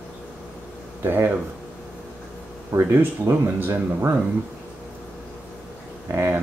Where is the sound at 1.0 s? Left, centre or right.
Right.